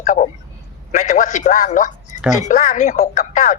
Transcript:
ครับผมหมายถึงว่า10ล่างเนาะ ครับ 10ล่างนี่6กับ9